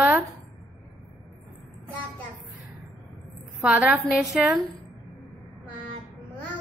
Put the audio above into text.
Father of nation? Mahatma.